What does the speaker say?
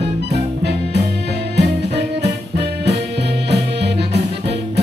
(no speech)